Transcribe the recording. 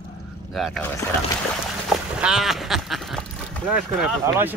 Gata, bă, sărac. Las că n-ai făcut.